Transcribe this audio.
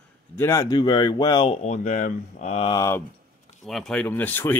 Did not do very well on them when I played them this week.